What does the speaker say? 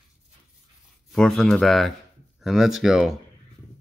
4 from the back. And let's go.